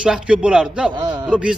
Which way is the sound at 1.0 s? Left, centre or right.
Centre.